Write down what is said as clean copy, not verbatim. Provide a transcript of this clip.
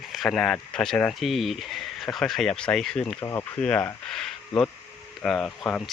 ขนาดภาชนะที่ค่อยๆขยับไซส์ขึ้นก็เพื่อ ลด ความ